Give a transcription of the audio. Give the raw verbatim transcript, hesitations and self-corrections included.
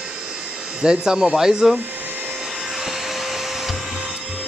Seltsamerweise.